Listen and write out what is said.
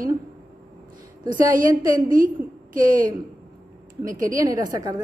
Entonces ahí entendí que me querían era sacar de